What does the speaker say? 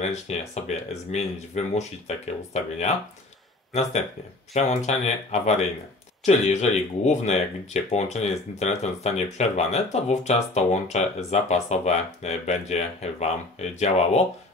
Ręcznie sobie zmienić, wymusić takie ustawienia. Następnie przełączanie awaryjne. Czyli jeżeli główne, jak widzicie, połączenie z internetem zostanie przerwane, to wówczas to łącze zapasowe będzie Wam działało.